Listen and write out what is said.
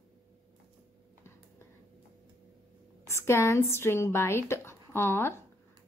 Scan string byte or.